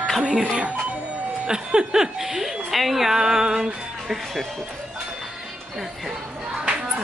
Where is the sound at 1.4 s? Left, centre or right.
Centre.